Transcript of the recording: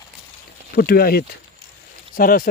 फुटवे आहेत. सरासरी.